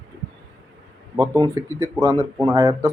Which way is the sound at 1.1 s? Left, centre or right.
Centre.